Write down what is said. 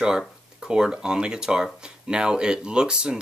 Sharp chord on the guitar. Now it looks and